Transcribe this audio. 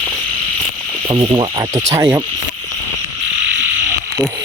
พระมุว่าอาจจะใช่ครับ